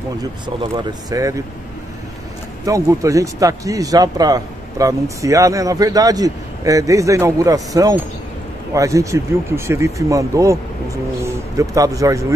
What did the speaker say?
Bom dia, pessoal do Agora é Sério. Então, Guto, a gente está aqui já para anunciar, né? Na verdade, desde a inauguração, a gente viu que o xerife mandou, o deputado Jorge.